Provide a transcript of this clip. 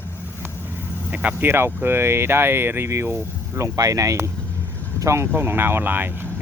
นะครับที่เราเคยได้รีวิวลงไปใน ช่องโคกหนองนาออนไลน์